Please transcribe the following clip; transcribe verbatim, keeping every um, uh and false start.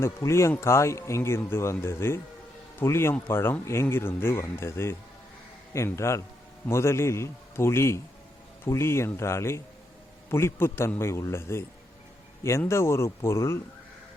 இந்த புளியங்காய் எங்கிருந்து வந்தது, புளியம்பழம் எங்கிருந்து வந்தது என்றால், முதலில் புளி, புளி என்றாலே புளிப்புத்தன்மை உள்ளது. எந்த ஒரு பொருள்.